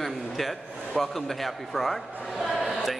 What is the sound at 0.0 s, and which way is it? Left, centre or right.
A man's voice, centre.